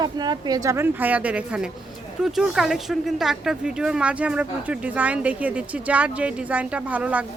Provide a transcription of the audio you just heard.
আপনারা পেয়ে যাবেন ভাইয়াদের এখানে। প্রচুর কালেকশন কিন্তু একটা ভিডিওর মাঝে আমরা প্রচুর ডিজাইন দেখিয়ে দিচ্ছি। যার যে ডিজাইনটা ভালো লাগবে।